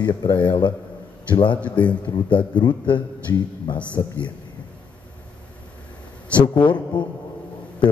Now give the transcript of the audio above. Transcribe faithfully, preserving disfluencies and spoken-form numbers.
Para ela de lá de dentro da gruta de Massabielle. Seu corpo